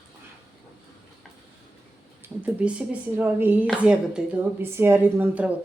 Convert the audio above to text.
ಇದು ಬಿಸಿ ಬಿಸಿ ಇರುವಾಗ ಈಸಿ ಆಗುತ್ತೆ. ಇದು ಬಿಸಿ ಆರಿದ ನಂತರ.